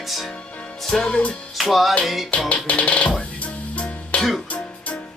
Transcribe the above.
6, 7, squat 8, pump it. 1, 2.